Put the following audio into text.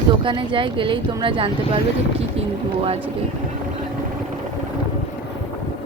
দোকানে যাই, গেলেই তোমরা জানতে পারবে যে কী কিনবো আজকে।